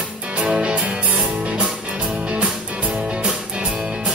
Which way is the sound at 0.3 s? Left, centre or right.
Right.